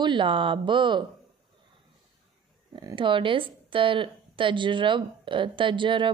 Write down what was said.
Gulab. Third is tajraba.